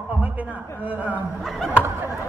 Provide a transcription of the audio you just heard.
ออกไม่เป็นอ่ะ